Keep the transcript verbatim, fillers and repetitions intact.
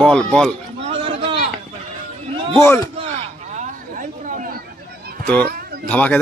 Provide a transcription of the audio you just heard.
Ball ball गोल। तो धमाके।